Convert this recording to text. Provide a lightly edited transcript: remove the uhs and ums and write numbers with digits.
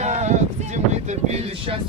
Где мы топили счастье.